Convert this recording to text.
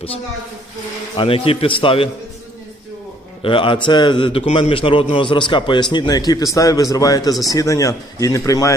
А на якій підставі? А це документ міжнародного зразка. Поясніть, на якій підставі ви зриваєте засідання і не приймаєте.